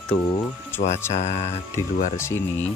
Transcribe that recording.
Itu cuaca di luar sini.